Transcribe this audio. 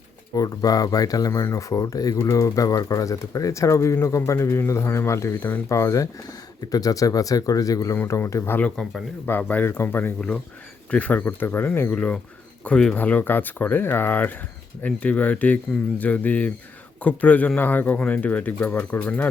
Fort বা vital amino fort, এগুলো ব্যবহার করা যেতে পারে। এছাড়াও বিভিন্ন কোম্পানির বিভিন্ন ধরনের মাল্টিভিটামিন পাওয়া যায়, একটু যাচাই বাছাই করে যেগুলো মোটামুটি ভালো কোম্পানির বা বাইরের কোম্পানিগুলো প্রিফার করতে পারেন, এগুলো খুবই ভালো কাজ করে। আর অ্যান্টিবায়োটিক যদি খুব প্রয়োজন না হয় কখনো অ্যান্টিবায়োটিক ব্যবহার করবেন না।